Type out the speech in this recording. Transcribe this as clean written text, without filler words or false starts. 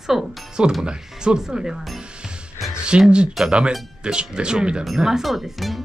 そう。そうでもない。そうでもない。そうではない。信じちゃダメでしょみたいなね。まあそうですね。